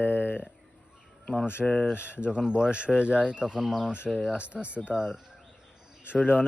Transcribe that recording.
মানুষের যখন বয়স হয়ে যায় তখন মানুষের আস্তে আস্তে তার শরীরে অনেক।